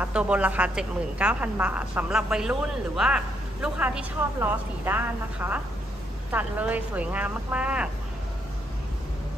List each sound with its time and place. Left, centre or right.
0.0 s a woman's voice: centre